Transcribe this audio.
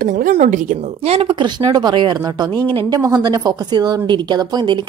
നിങ്ങൾ കണ്ടുകൊണ്ടിരിക്കുന്നത്. ഞാനിപ്പോൾ കൃഷ്ണയോട് പറയുമായിരുന്നു കേട്ടോ, നീ ഇങ്ങനെ എന്റെ മുഖം തന്നെ ഫോക്കസ് ചെയ്തുകൊണ്ടിരിക്കാതെ അപ്പോൾ എന്തെങ്കിലും.